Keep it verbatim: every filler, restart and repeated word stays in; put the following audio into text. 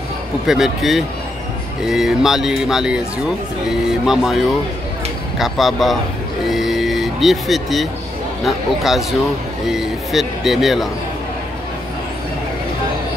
Pour permettre que et malheureux malheureuses yo et maman yo capable et bien fêter dans occasion et fête des mères là.